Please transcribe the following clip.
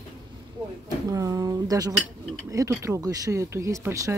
Даже вот эту трогаешь и эту, есть большая.